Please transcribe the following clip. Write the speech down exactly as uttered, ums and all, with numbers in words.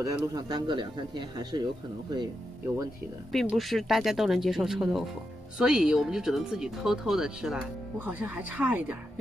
我在路上耽搁两三天，还是有可能会有问题的。并不是大家都能接受臭豆腐，所以我们就只能自己偷偷的吃啦。我好像还差一点。